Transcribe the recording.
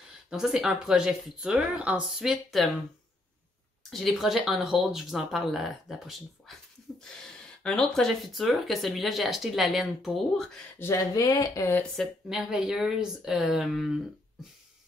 Donc ça, c'est un projet futur. Ensuite, j'ai des projets on hold, je vous en parle la prochaine fois. Un autre projet futur, que celui-là, j'ai acheté de la laine pour. J'avais cette merveilleuse